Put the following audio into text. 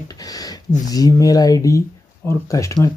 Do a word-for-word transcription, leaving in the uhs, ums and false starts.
Gmail I D और customer.